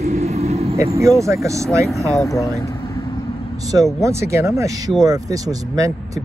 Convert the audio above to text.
It feels like a slight hollow grind. So once again, I'm not sure if this was meant to